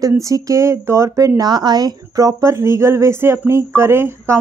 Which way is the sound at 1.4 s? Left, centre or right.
Right.